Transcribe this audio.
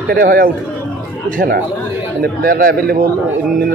পেরে হয়ে উঠে না, মানে প্লেয়াররা অ্যাভেলেবল।